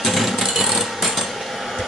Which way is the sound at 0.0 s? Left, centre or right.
Centre.